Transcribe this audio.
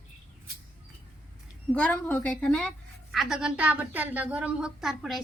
গরম হোক এখানে আধা ঘন্টা, আবার তেলটা গরম হোক, তারপরে।